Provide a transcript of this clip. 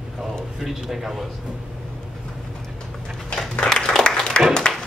Called. Who did you think I was?